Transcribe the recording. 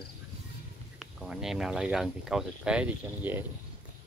Còn anh em nào lại gần thì câu thực tế đi cho nó dễ.